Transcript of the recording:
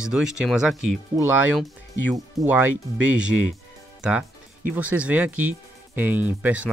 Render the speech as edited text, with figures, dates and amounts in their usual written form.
Dois temas aqui, o Lion e o UIBG, tá? E vocês vêm aqui em